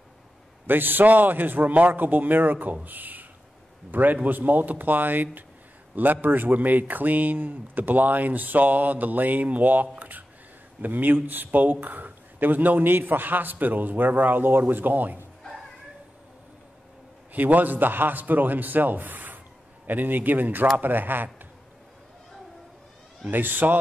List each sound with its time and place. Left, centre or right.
0.7 s speech: right
9.9 s a sound: right
10.8 s speech: right
17.3 s speech: right
23.2 s speech: right